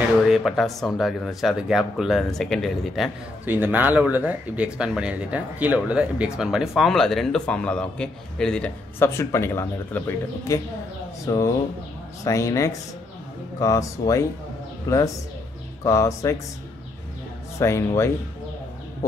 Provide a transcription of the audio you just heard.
ஒரே பட்டாசு சவுண்டாக இருந்துச்சு, அது கேப்புக்குள்ளே அந்த செகண்ட் எழுதிட்டேன். ஸோ இந்த மேலே உள்ளதை இப்படி எக்ஸ்பேண்ட் பண்ணி எழுதிட்டேன், கீழே உள்ளதை இப்படி எக்ஸ்பேண்ட் பண்ணி ஃபார்முலா, அது ரெண்டு ஃபார்முலா தான். ஓகே, எழுதிட்டேன். சப்ஸ்டியூட் பண்ணிக்கலாம் அந்த இடத்துல போயிட்டு. Okay, so sine x cos y plus cos x sine y.